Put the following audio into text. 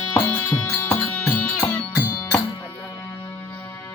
அண்ணா.